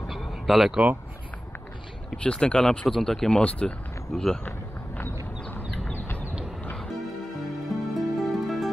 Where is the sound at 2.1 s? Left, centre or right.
Centre.